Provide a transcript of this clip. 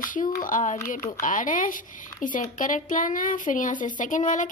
U R U to R dash, इसे correct लाना है। फिर यहाँ से सेकंड वाला।